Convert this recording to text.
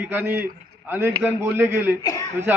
ठिकाणी अनेक जण बोलले गेले तसे.